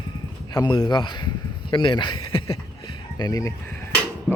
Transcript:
ทำมือก็เหนื่อยหน่อย เหนื่อยนิดนึง